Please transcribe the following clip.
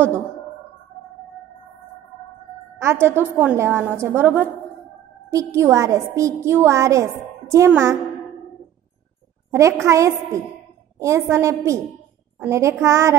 શોધો. આ ચતુષ્કોણ લેવાનો છે, બરોબર? PQRS, PQRS, જેમાં રેખા SP, S અને પી અને રેખા આર.